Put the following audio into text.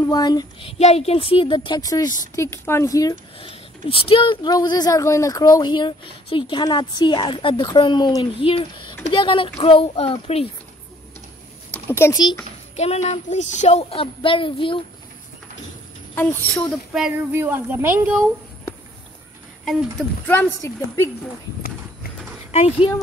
One. Yeah, you can see the texture is stick on here. Still, roses are going to grow here, so you cannot see at the current moment here, but they're gonna grow pretty. You can see, cameraman, please show a better view and show the better view of the mango and the drumstick, the big boy. And here.